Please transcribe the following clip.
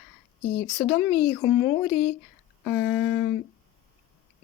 І в Содомі і Гоморі.